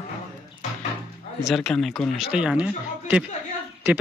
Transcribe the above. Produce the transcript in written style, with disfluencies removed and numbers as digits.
Zerkalniy ko'rinishda, ya'ni.